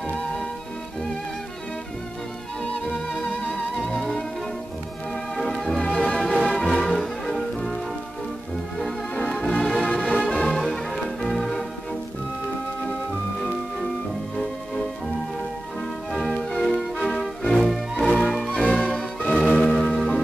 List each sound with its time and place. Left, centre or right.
3.9 s music: centre
5.3 s music: centre
9.3 s music: centre
16.1 s music: centre
18.5 s music: centre